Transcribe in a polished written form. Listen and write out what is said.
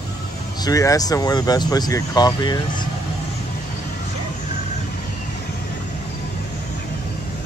Should we ask them where the best place to get coffee is?